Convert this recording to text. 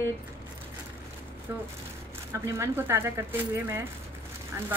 तो अपने मन को ताज़ा करते हुए मैं।